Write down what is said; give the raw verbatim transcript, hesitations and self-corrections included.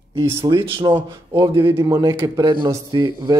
i slično. Ovdje vidimo neke prednosti.